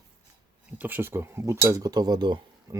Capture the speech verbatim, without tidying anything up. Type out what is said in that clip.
I to wszystko. Butla jest gotowa do